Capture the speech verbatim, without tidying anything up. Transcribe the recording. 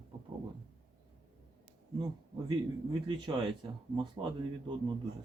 Попробуємо. Ну, ві- відлічається масла один від одного дуже.